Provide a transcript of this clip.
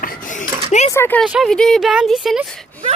Neyse arkadaşlar, videoyu beğendiyseniz.